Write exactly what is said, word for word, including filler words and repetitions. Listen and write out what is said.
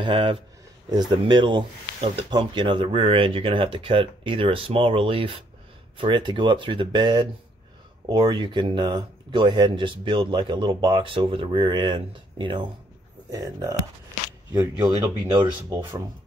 Have is the middle of the pumpkin of the rear end. You're gonna have to cut either a small relief for it to go up through the bed, or you can uh, go ahead and just build like a little box over the rear end, you know, and uh, you'll, you'll it'll be noticeable from.